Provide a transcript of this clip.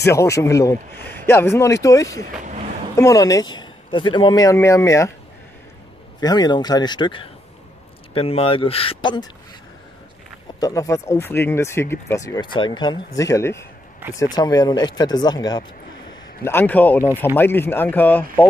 Ja auch schon gelohnt. Ja, wir sind noch nicht durch. Immer noch nicht. Das wird immer mehr und mehr und mehr. Wir haben hier noch ein kleines Stück. Ich bin mal gespannt, ob das noch was Aufregendes hier gibt, was ich euch zeigen kann. Sicherlich. Bis jetzt haben wir ja nun echt fette Sachen gehabt. Ein Anker oder einen vermeintlichen Anker.